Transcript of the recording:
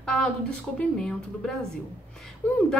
do descobrimento do Brasil. Um